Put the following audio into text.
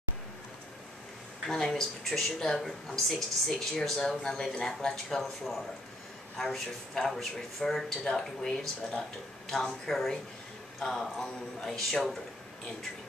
My name is Patricia Duggar. I'm 66 years old and I live in Apalachicola, Florida. I was referred to Dr. Williams by Dr. Tom Curry on a shoulder injury.